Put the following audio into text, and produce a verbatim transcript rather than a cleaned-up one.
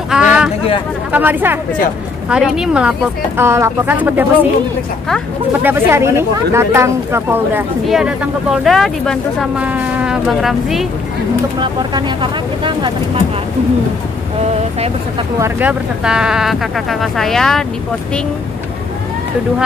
Ah, Kak Marisa, Siap. Hari ini melapor, uh, laporkan seperti apa sih? Hah? Seperti apa sih hari ini datang ke Polda? Iya, datang ke Polda dibantu sama Bang Ramzi untuk melaporkannya karena kita nggak terima kan. Uh, saya berserta keluarga, berserta kakak-kakak saya diposting tuduhan.